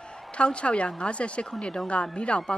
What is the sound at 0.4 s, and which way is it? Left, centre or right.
A woman's voice, left.